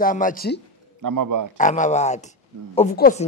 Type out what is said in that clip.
Amaki? Amabaati. Amabaati, of course.